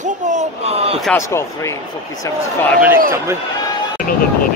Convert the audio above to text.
Come on, man. We can't score three in fucking 75 minutes, can we? Another bloody.